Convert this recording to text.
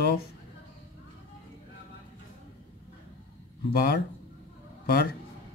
Of bar per.